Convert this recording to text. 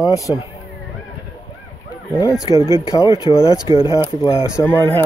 Awesome. Well, it's got a good color to it. That's good. Half a glass. I'm on half.